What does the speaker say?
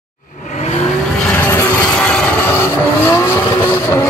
(no speech)